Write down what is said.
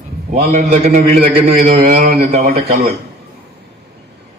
వాళ్ళ దగ్గర వీళ్ళ దగ్గర ఏదో వ్యవహారం చేద్దామంటే కలవదు.